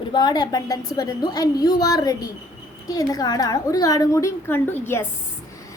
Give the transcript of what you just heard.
ഒരുപാട് അബണ്ടൻസ് വരുന്നു. And you are ready, okay, എന്ന കാർഡാണ്. ഒരു കാർഡും കൂടി കണ്ടു. യെസ്.